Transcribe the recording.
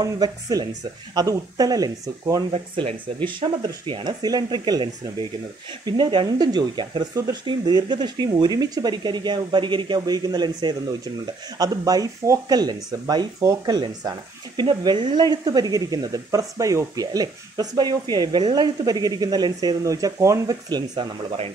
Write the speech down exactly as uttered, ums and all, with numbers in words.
Convex lens, അത് ഉത്തല lens, convex lens. വിഷമദൃഷ്ടിയാണ് cylindrical ലെൻസിന് ഉപയോഗിക്കുന്നത്. പിന്നെ രണ്ടും ചോദിക്കാം, ഹ്രസ്വദൃഷ്ടിയും ദീർഘദൃഷ്ടിയും ഒരുമിച്ച് പരിഹരിക്കാൻ പരിഹരിക്കാൻ ഉപയോഗിക്കുന്ന ലെൻസ് ഏതെന്ന് ചോദിച്ചിട്ടുണ്ട്. അത് bifocal lens, bifocal ലെൻസാണ്. പിന്നെ വെള്ളെഴുത്ത് പരിഹരിക്കുന്നത് പ്രസ്ബയോപ്പിയ അല്ലേ, പ്രസ്ബയോപ്പിയ വെള്ളെഴുത്ത് പരിഹരിക്കുന്ന ലെൻസ് ഏതെന്ന് ചോദിച്ചാൽ കോൺവെക്സ് ലെൻസാണ് നമ്മൾ പറയേണ്ടത്.